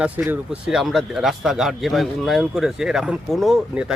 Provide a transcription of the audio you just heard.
নাসিরের উপস্থিতি আমরা রাস্তাঘাট যেভাবে উন্নয়ন করেছে, এরকম কোনো নেতা।